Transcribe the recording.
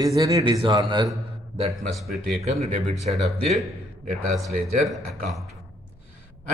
Is any dishonour, that must be taken debit side of the debtors ledger account.